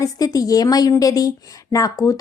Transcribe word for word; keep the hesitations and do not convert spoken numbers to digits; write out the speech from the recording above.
పరిస్థితి ఏమై ఉండేది? నా కూతురు.